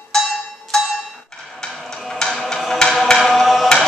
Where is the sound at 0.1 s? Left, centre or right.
Centre.